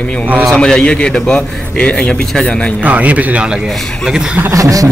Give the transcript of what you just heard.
ہن سمجھ آئی ہے کہ ڈبہ اے ایاں پچھے جانا ہی ہے۔ ہاں، یہ پچھے جان لگے ہے۔ لگے۔